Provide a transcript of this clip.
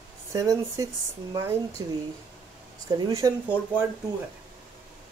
7693, इसका रिविजन 4.2 है।